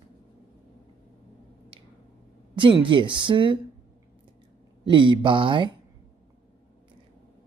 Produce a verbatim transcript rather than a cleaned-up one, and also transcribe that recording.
静夜思，李白。